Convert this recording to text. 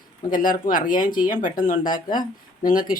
നമുക്ക് എല്ലാവർക്കും അറിയാൻ ചെയ്യാം, പെട്ടെന്ന് ഉണ്ടാക്കുക. നിങ്ങൾക്ക്.